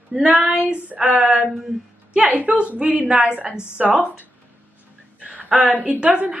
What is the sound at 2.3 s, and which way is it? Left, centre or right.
A woman's voice, right.